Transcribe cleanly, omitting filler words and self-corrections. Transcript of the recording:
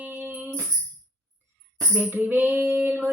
Vetrivel.